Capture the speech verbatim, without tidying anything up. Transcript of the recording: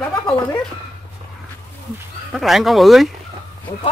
Bắt lại con bự đi.